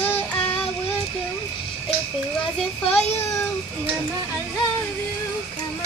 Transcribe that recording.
I would do if it wasn't for you. Grandma, I love you. Grandma.